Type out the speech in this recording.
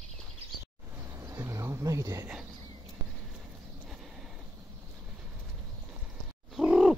There we are, we've made it.